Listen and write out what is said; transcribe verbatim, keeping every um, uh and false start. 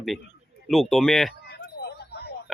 นี่ ลูกตัวแม่